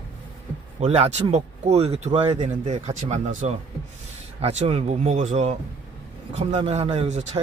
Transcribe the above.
원래 아침 먹고 여기 들어와야 되는데 같이 만나서 아침을 못 먹어서 컵라면 하나 여기서.